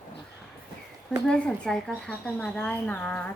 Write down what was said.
นะคะ เพื่อนๆสนใจก็ทักกันมาได้นะ